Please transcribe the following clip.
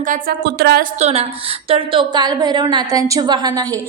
रंगाचा कुत्रा असतो ना, तर तो कालभैरवनाथांचे वाहन आहे.